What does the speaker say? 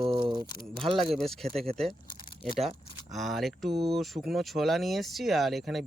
তো ভাল লাগে বেশ খেতে খেতে এটা। আর একটু শুকনো ছোলা নিয়ে এসেছি, আর এখানে।